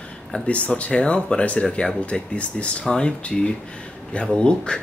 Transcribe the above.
at this hotel, but I said, okay, I will take this time to have a look.